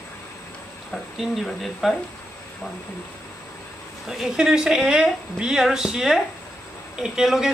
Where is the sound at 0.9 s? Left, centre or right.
Centre.